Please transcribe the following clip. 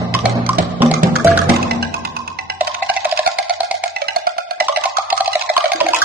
(no speech)